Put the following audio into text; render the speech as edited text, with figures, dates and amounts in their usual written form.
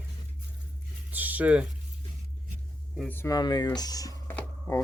3, więc mamy już.